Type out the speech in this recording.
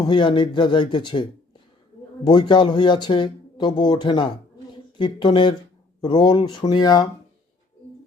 হইয়া নিদ্রা যাইতেছে। বৈকাল হইয়াছে, তবু ওঠে না। কীর্তনের রোল শুনিয়া।